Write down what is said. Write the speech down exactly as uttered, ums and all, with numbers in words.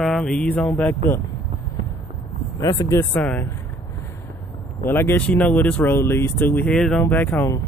Time, ease on back up. That's a good sign. Well, I guess you know where this road leads to. We headed on back home.